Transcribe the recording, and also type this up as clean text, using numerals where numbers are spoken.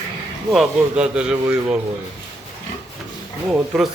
Ну або здати живою вагою. Ну, от просто.